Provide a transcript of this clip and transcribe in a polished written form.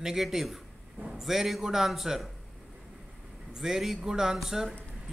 Negative. Very good answer. Very good answer.